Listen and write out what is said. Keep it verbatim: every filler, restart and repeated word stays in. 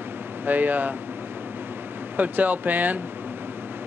A uh, hotel pan.